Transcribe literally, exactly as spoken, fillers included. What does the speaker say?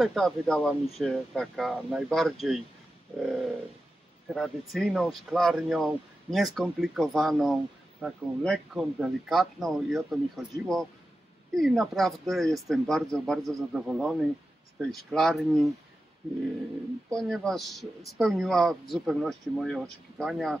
Ta wydała mi się taka najbardziej e, tradycyjną szklarnią, nieskomplikowaną, taką lekką, delikatną i o to mi chodziło. I naprawdę jestem bardzo, bardzo zadowolony z tej szklarni, ponieważ spełniła w zupełności moje oczekiwania.